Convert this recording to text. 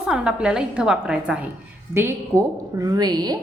Sound आपल्याला इथं वापरायचा आहे. दे को रे.